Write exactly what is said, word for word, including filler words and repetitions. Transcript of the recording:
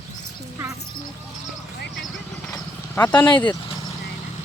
आता नाही देत.